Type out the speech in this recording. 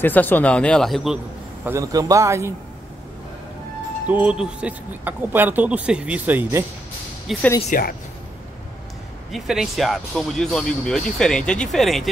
Sensacional, né? Ela fazendo cambagem, tudo. Vocês acompanharam todo o serviço aí, né? Diferenciado. Diferenciado, como diz um amigo meu, é diferente, é diferente.